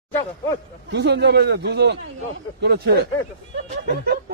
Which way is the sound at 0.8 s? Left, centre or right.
Right.